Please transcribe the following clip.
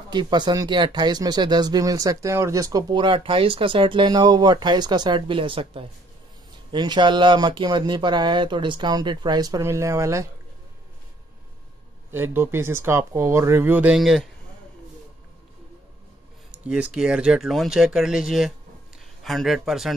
आपकी पसंद के 28 में से 10 भी मिल सकते हैं और जिसको पूरा 28 का सेट लेना हो वो 28 का सेट भी ले सकता है। इंशाअल्लाह मक्की मदनी पर आया है तो डिस्काउंटेड प्राइस पर मिलने वाला है। एक दो पीस इसका आपको ओवर रिव्यू देंगे। ये इसकी एयरजेट लोन चेक कर लीजिए, 100%।